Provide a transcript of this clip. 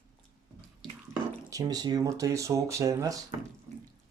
Kimisi yumurtayı soğuk sevmez.